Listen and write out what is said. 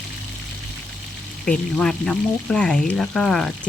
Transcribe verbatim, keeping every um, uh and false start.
เป็นหวัดน้ำมูกไหลแล้วก็